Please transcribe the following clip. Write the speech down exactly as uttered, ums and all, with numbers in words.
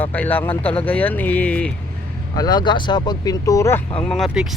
Kailangan talaga yan i alaga sa pagpintura ang mga.